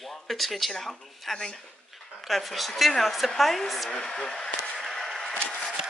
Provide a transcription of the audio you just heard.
We're just gonna chill out and then go for some dinner, I suppose.